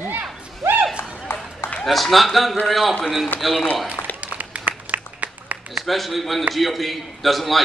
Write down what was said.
That's not done very often in Illinois, especially when the GOP doesn't like